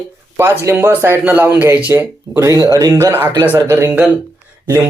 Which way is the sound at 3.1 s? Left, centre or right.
Right.